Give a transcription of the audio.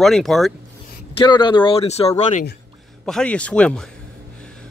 Running part, get out on the road and start running. But how do you swim?